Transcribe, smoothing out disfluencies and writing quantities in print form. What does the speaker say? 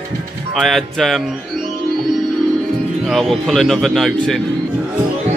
I had, oh, we'll pull another note in.